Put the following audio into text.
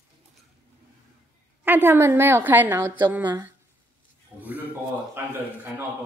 那他们没有开闹钟吗？我不是说三个人开闹钟。